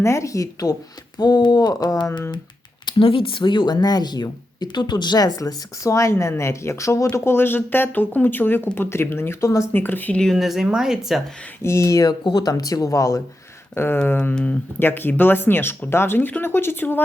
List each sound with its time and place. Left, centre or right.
0.0 s speech: left
1.2 s speech: left
2.9 s a sound: left
3.4 s speech: left
10.3 s speech: centre
11.6 s speech: left
12.0 s speech: left
13.7 s speech: left
14.3 s speech: centre
14.8 s speech: left